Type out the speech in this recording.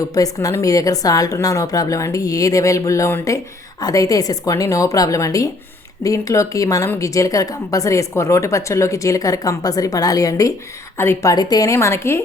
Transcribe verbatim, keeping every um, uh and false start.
ఉప్పు వేసుకున్నాను. మీ దగ్గర సాల్ట్ ఉన్నా నో ప్రాబ్లం అండి. ఏది అవైలబుల్లో ఉంటే అదైతే వేసేసుకోండి, నో ప్రాబ్లం అండి. దీంట్లోకి మనం జీలకర్ర కంపల్సరీ వేసుకోవాలి. రోటి పచ్చళ్ళలోకి జీలకర్ర కంపల్సరీ పడాలి అండి. అది పడితేనే మనకి.